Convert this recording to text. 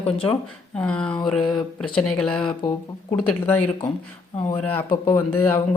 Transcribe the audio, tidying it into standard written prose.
கொஞ்சம் ஒரு பிரச்சனைகளை கொடுத்துட்டு தான் இருக்கும். ஒரு அப்பப்போ வந்து அவங்க.